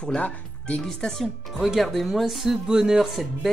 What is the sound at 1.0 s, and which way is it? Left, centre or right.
Speech, centre.